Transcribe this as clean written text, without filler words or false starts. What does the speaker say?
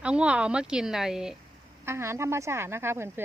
เอางัวออกมากินใน อาหารธรรมชาตินะคะเพื่อนๆ